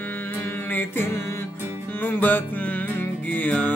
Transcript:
ඉතින් නුඹත් ගියා.